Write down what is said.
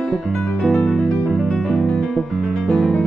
(no speech)